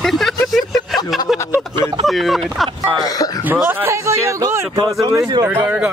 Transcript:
Stupid dude. All right, bro, chip, supposedly. Here we go, here we go.